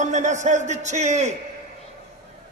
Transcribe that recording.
সামনে মেসেজ দিচ্ছি।